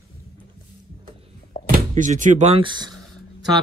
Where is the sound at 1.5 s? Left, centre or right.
Left.